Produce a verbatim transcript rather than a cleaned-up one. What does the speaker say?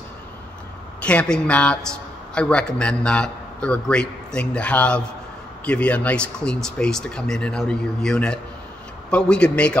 Camping mats, I recommend that. They're a great thing to have, give you a nice clean space to come in and out of your unit. But we could make a